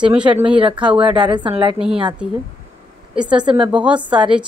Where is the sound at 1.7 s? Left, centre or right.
Centre.